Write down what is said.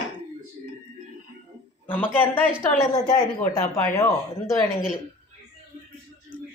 നമുക്ക് എന്താ ഇഷ്ടമുള്ളതെന്ന് വെച്ചാൽ അതിന് കൂട്ടാം. പഴമോ എന്ത് വേണമെങ്കിലും.